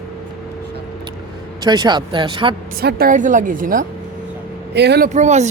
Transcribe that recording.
6 7, হ্যাঁ, 60টা গাড়িতে লাগিয়েছি না। এ হলো প্রবাস।